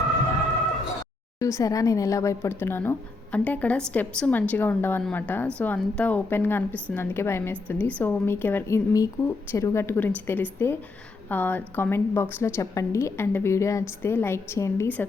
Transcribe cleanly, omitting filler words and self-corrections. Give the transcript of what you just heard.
చూసారా నేను ఎలా భయపడుతున్నానో? అంటే అక్కడ స్టెప్స్ మంచిగా ఉండవు అనమాట. సో అంతా ఓపెన్గా అనిపిస్తుంది, అందుకే భయం వేస్తుంది. సో మీకు చెరువుగట్టు గురించి తెలిస్తే కామెంట్ బాక్స్లో చెప్పండి. అండ్ వీడియో నచ్చితే లైక్ చేయండి.